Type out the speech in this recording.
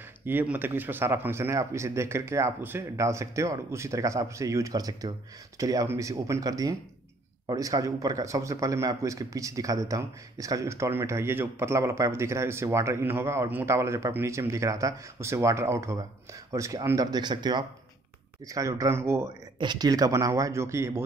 ये मतलब इस पर सारा फंक्शन है, आप इसे देख करके आप उसे डाल सकते हो और उसी तरीक़ा से आप उसे यूज कर सकते हो। तो चलिए अब हम इसे ओपन कर दिए और इसका जो ऊपर का, सबसे पहले मैं आपको इसके पीछे दिखा देता हूँ। इसका जो इंस्टॉलमेंट है, ये जो पतला वाला पाइप दिख रहा है इससे वाटर इन होगा और मोटा वाला जो पाइप नीचे में दिख रहा था उससे वाटर आउट होगा। और इसके अंदर देख सकते हो आप, इसका जो ड्रम है वो स्टील का बना हुआ है जो कि बहुत।